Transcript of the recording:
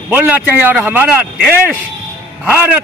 बोलना चाहिए। और हमारा देश भारत।